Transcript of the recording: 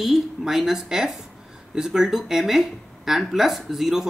T minus F is equal to ma and plus 0 for